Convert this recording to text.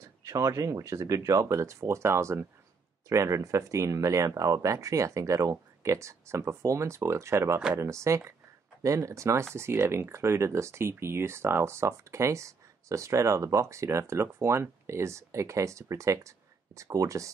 Charging, which is a good job with its 4,315 milliamp hour battery. I think that'll get some performance, but we'll chat about that in a sec. Then it's nice to see they've included this TPU style soft case. So straight out of the box, you don't have to look for one. There is a case to protect its gorgeous